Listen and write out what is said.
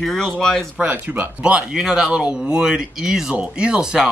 Materials wise, it's probably like $2. But you know that little wood easel. Easel sound.